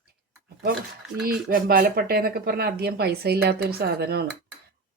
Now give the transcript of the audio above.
അപ്പം ഈ വെമ്പാലപ്പട്ട എന്നൊക്കെ പറഞ്ഞാൽ അധികം പൈസ ഇല്ലാത്തൊരു സാധനമാണ്.